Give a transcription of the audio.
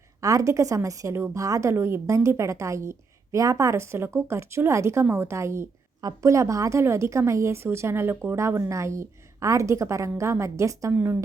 ఆర్థిక సమస్యలు, బాధలు ఇబ్బంది పెడతాయి. వ్యాపారస్తులకు ఖర్చులు అధికమవుతాయి. అప్పుల బాధలు అధికమయ్యే సూచనలు కూడా ఉన్నాయి. ఆర్థిక పరంగా మధ్యస్థం నుండి.